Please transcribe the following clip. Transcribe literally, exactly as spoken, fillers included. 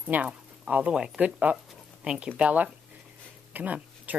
Now, all the way. Good. Oh, thank you, Bella. Come on. Turn.